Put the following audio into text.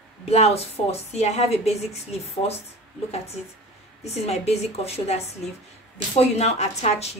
blouse first. See, I have a basic sleeve first. Look at it. This is my basic off shoulder sleeve. Before you now attach